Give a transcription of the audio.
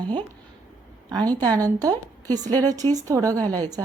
आहे आणि त्यानंतर किसलेलं चीज थोडं घालायचं.